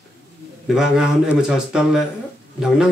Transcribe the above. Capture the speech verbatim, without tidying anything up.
Ne ba nga hon em cha hospital le dang nang.